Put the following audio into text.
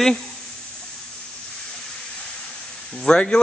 Regular.